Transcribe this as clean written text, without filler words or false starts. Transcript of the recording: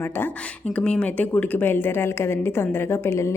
ఇంకా మేమైతే గుడికి బయలుదేరాలి కదండి, తొందరగా పిల్లల్ని.